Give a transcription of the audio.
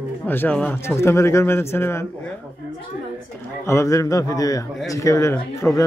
Maşallah. Çoktan beri görmedim seni ben. Alabilirim daha videoya. Çekebilirim. Problem.